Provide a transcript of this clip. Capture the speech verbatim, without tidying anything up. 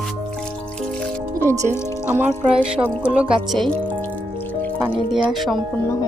এই যে আমার প্রায় সবগুলো গাছেই পানি দেওয়া সম্পূর্ণ হয়ে।